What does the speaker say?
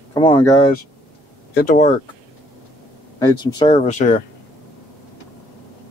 Come on, guys. Get to work. Need some service here.